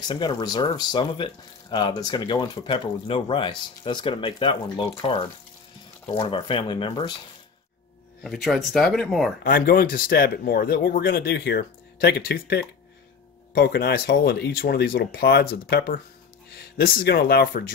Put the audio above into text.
I'm going to reserve some of it that's going to go into a pepper with no rice. That's going to make that one low carb for one of our family members. Have you tried stabbing it more? I'm going to stab it more. What we're going to do here, take a toothpick, poke a nice hole into each one of these little pods of the pepper. This is going to allow for